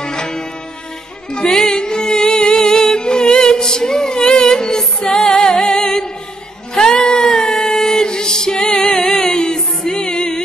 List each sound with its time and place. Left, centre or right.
0.0 s music: left
1.5 s music: centre
5.4 s humming: left
6.7 s a sound: left
7.4 s music: left